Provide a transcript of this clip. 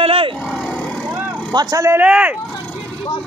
ले पाछा ले ले।